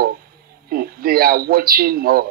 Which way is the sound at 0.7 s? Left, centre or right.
Right.